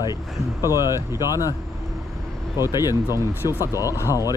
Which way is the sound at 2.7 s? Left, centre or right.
Left.